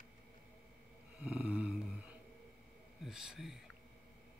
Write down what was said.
Let's see.